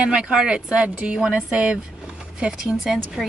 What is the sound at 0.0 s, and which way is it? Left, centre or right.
Speech, centre.